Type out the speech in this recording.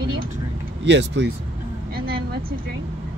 Medium? Yes, please. And then what's your drink?